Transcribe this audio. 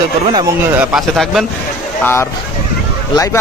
করবেন এবং পাশে থাকবেন। আর লাইভে।